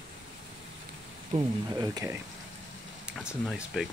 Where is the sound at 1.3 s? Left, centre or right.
Centre.